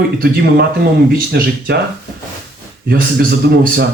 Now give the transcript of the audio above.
І тоді ми матимемо вічне життя. Я собі задумався.